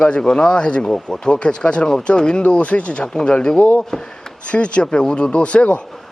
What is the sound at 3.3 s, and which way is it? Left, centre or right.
Speech, left.